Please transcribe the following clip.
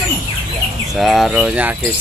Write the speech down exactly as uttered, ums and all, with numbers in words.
Serunya.